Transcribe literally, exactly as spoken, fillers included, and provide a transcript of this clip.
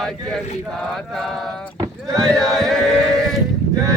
ભાગ્ય વિધાતા, જય હે. જય.